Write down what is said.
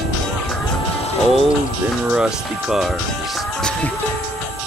Old and rusty cars.